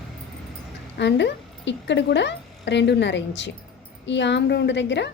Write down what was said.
And ఇక్కడ కూడా 2.5 inch. ఈ ఆర్మ్ రౌండ్ దగ్గర.